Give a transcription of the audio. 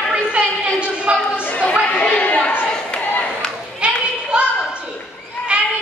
Everything into focus the way he wants it. Inequality and